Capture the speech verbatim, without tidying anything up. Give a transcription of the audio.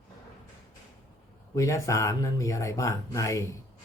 วิระสามนั้นมีอะไรบ้างใน